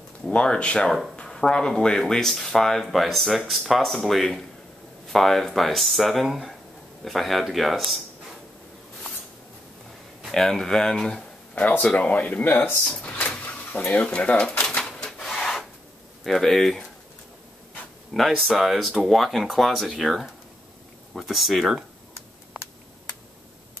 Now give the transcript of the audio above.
Large shower, probably at least 5 by 6, possibly 5 by 7, if I had to guess. And then I also don't want you to miss, let me open it up. We have a nice sized walk-in closet here with the cedar.